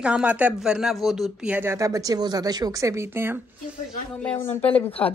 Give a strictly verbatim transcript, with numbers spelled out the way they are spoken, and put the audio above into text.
काम आता है, वरना वो दूध पिया जाता है, बच्चे वो ज़्यादा शौक से पीते हैं। मैं उन्होंने पहले भी खा।